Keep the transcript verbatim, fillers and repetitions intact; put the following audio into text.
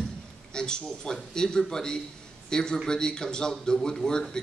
And so forth. Everybody, everybody comes out the woodwork.